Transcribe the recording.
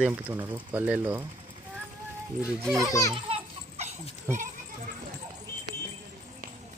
తెంపుతున్నారు పల్లెల్లో. వీరి జీవితం.